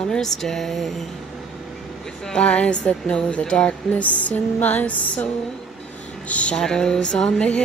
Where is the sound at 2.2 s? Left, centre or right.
Centre.